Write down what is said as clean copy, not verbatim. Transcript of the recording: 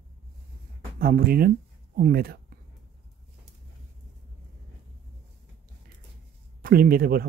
마무리는 옥매듭, 풀림 매듭을